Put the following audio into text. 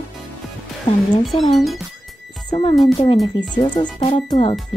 También serán sumamente beneficiosos para tu outfit.